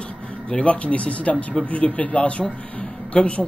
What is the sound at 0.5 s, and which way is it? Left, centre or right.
A man's voice, left.